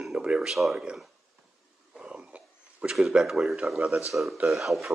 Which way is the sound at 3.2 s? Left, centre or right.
Centre.